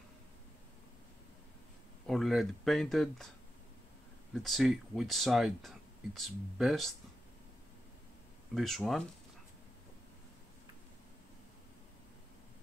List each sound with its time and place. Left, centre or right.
2.0 s speech: centre
4.3 s speech: centre
8.5 s speech: centre